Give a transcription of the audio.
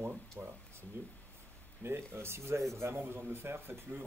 Voilà, c'est mieux. Mais si vous avez vraiment besoin de le faire, faites-le.